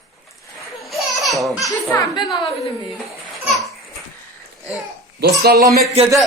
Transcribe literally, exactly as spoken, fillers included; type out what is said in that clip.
Tamam. Bir saniye, ben alabilir miyim? Dostlarla Mekke'de.